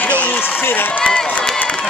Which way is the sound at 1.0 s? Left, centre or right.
Left.